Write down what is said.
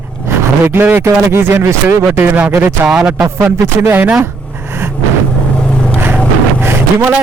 రెగ్యులర్గా ఎక్కే వాళ్ళకి ఈజీ అనిపిస్తుంది, బట్ ఇది నాకైతే చాలా టఫ్ అనిపించింది. అయినా హిమాలయన్.